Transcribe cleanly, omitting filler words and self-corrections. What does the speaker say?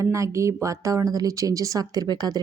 ಆಗಿ ವಾತಾವರಣದಲ್ಲಿ ಚೇಂಜಸ್ ಆಗ್ತಿರ್ಬೇಕಾದ್ರೆ.